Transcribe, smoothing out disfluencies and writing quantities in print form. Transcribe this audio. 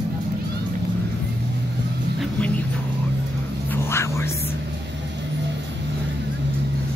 I'm waiting for 4 hours.